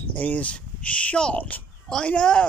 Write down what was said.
Is shot. I know.